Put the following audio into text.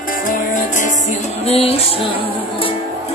For a destination.